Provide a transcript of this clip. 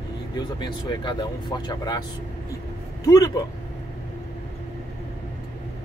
E Deus abençoe a cada um. Um forte abraço e tudo de bom!